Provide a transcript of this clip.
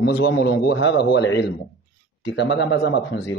Muzi wa Mulungu, hadha huwa alilmu. Tikamakamba za maphunziro.